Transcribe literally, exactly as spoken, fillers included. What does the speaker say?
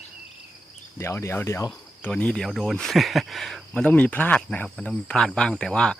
เดี๋ยวเดี๋ยวเดี๋ยวตัวนี้เดี๋ยวโดน มันต้องมีพลาดนะครับ มันต้องมีพลาดบ้างแต่ว่า